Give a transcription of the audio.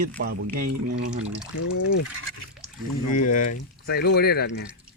ปลาบ่ใหญ่แม่ว่าหั่นนะ โอ้ เอ้ย ใส่โล่ได้ดัดไง